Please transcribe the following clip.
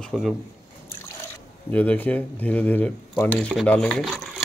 उसको जो ये देखिए धीरे धीरे पानी इसमें डालेंगे।